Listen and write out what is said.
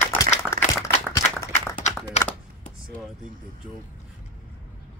Okay, so I think the job.